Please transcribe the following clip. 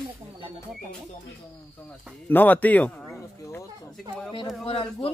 No, batillo. Pero por algún.